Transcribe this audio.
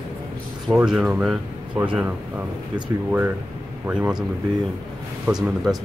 Floor general, man. Floor general. Gets people where he wants them to be and puts them in the best